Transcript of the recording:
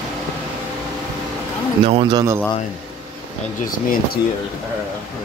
No one's on the line. And just me and Tia are.